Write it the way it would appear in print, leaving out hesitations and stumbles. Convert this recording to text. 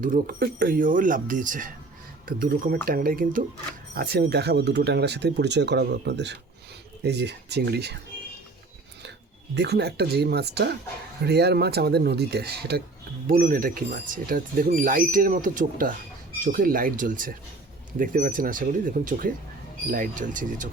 দুরকম লাভ দিয়েছে। তো দু রকমের ট্যাংরাই কিন্তু আছে, আমি দেখাবো, দুটো ট্যাংরার সাথেই পরিচয় করাবো আপনাদের। এই যে চিংড়ি দেখুন, একটা যে মাছটা রেয়ার মাছ আমাদের নদীতে, সেটা বলুন এটা কি মাছ? এটা দেখুন লাইটের মতো চোখটা, চোখে লাইট জ্বলছে, দেখতে পাচ্ছেন আশা করি। দেখুন চোখে লাইট জ্বলছে, যে চোখে।